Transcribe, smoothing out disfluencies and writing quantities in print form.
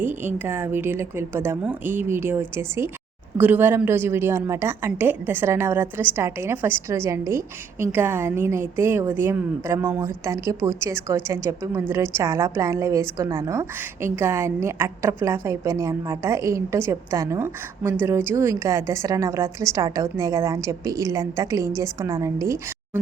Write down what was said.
ఇంకా వీడియోలోకి వెళ్ళిపోదాము. ఈ వీడియో వచ్చేసి గురువారం రోజు వీడియో అనమాట. అంటే దసరా నవరాత్రులు స్టార్ట్ అయిన ఫస్ట్ రోజు అండి. ఇంకా నేనైతే ఉదయం బ్రహ్మ ముహూర్తానికి పూజ చేసుకోవచ్చు అని చెప్పి ముందు రోజు చాలా ప్లాన్లే వేసుకున్నాను. ఇంకా అన్నీ అట్టర్ ఫ్లాప్ అయిపోయినాయి అనమాట. ఏంటో చెప్తాను. ముందు రోజు ఇంకా దసరా నవరాత్రులు స్టార్ట్ అవుతున్నాయి కదా అని చెప్పి ఇల్లంతా క్లీన్ చేసుకున్నానండి.